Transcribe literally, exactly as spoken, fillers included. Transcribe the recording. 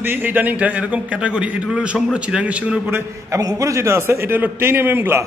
এই ডাইনিংটা এরকম ক্যাটাগরি, এটা হলো সম্পূর্ণ চিরাঙ্গের সেগুলোর উপরে, এবং উপরে যেটা আছে এটা হলো ten M M glass.